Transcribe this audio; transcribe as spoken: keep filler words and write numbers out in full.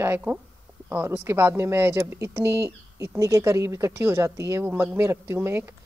चाय को। और उसके बाद में मैं जब इतनी इतनी के करीब इकट्ठी हो जाती है वो मग में रखती हूँ मैं एक।